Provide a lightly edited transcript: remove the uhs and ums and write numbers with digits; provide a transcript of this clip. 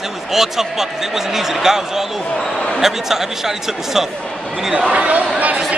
It was all tough buckets. It wasn't easy. The guy was all over. Every time, every shot he took was tough. We needed.